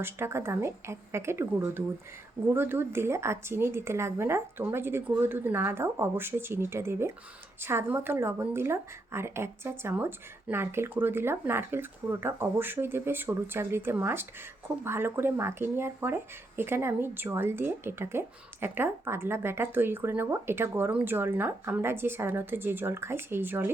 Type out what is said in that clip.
10 টাকা দামে এক প্যাকেট গুঁড়ো দুধ। গুঁড়ো দুধ দিলে আর চিনি দিতে লাগবে না। তোমরা যদি গুঁড়ো দুধ না দাও অবশ্যই চিনিটা দেবে। স্বাদ মতন লবণ দিলাম আর 1 চা চামচ নারকেল কুড়ো দিলাম। নারকেল কুড়োটা অবশ্যই দেবে সরু চাকরিতে মাস্ট। খুব ভালো করে মাখিয়ে নেওয়ার পরে এখানে আমি জল দিয়ে এটাকে একটা পাতলা ব্যাটার তৈরি করে নেব। এটা গরম জল না, আমরা যে সাধারণত যে জল খাই সেই জলই।